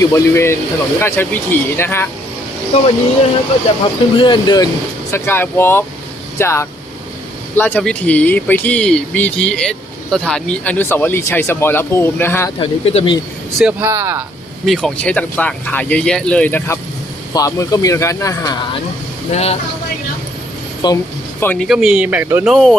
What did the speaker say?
อยู่บริเวณถนนราชวิถีนะฮะ ก็วันนี้นะฮะก็จะพาเพื่อนๆเดินสกายวอล์กจาก ราชวิถีไปที่ BTS สถานีอนุสาวรีย์ชัยสมรภูมินะฮะแถวนี้ก็จะมีเสื้อผ้ามีของใช้ต่างๆ ขายเยอะแยะเลยนะครับ ขวามือก็มีร้านอาหารนะฮะ ฝั่งนี้ก็มีแมคโดนัล